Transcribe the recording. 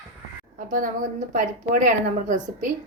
അപ്പോൾ നമുക്കിന്ന് പരിപ്പുവടയാണ് നമ്മുടെ റെസിപ്പി.